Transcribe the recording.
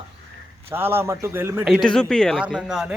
చాలా మట్టుకు హెల్మెట్ ఇటు చూపి వాళ్ళకి. కారణంగానే.